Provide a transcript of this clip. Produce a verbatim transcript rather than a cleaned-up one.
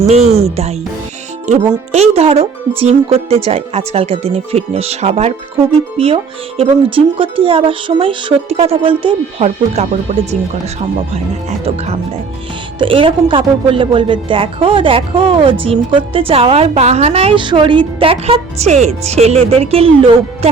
মেয়েই দায়ী। এবং এই ধরো জিম করতে যাই, আজকালকার দিনে ফিটনেস সবার খুবই প্রিয়, এবং জিম করতে যাওয়ার সময় সত্যি কথা বলতে ভরপুর কাপড় পরে জিম করা সম্ভব হয় না, এত ঘাম দেয়। তো এরকম কাপড় পরলে বলবে দেখো দেখো জিম করতে যাওয়ার বাহানায় শরীর দেখাচ্ছে, ছেলেদেরকে লোভ।